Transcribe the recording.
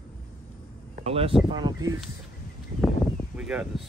Last and final piece, we got the